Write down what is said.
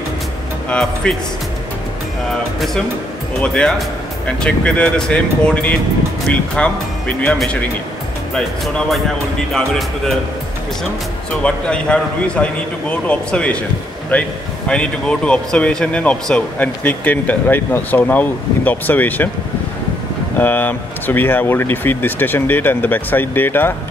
Fix prism over there and check whether the same coordinate will come when we are measuring it. Right, so now I have already targeted to the prism. So what I have to do is I need to go to observation, right? I need to go to observation and observe and click enter right now. So now in the observation, so we have already feed the station data and the backsight data.